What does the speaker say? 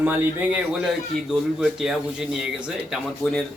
মালি ভেঙে ওগুলো কি দলিল করে টিয়া খুশি নিয়ে গেছে। এটা আমার বোনের।